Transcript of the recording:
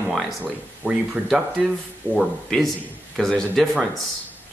Wisely. Were you productive or busy? Because there's a difference.